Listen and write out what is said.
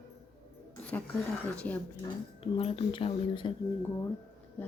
साखर टाकायची आपल्याला. तुम्हाला तुमच्या आवडीनुसार तुम्ही गोड.